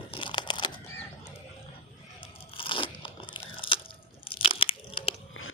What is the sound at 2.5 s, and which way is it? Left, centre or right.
Crunch, left.